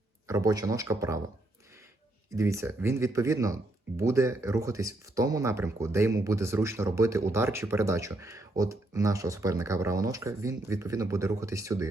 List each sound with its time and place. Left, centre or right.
0.3 s speech: centre
2.3 s speech: centre